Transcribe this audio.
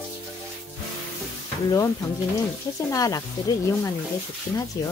물론 변기는 세제나 락스를 이용하는 게 좋긴 하지요.